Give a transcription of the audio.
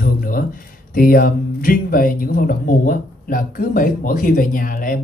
Thường nữa. Thì riêng về những phân đoạn mù á, là cứ mỗi khi về nhà là em.